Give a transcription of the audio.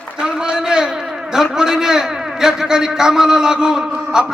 तळमळीने, धडपडीने या ठिकाणी कामाला लागून.